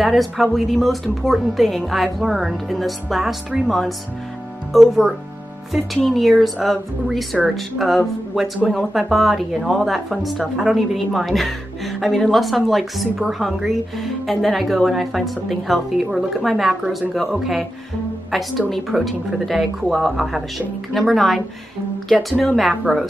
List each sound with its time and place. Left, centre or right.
0.0 s a woman's voice: centre
22.4 s a woman's voice: centre